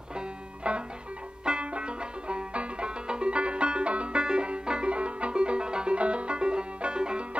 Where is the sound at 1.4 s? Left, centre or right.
Right.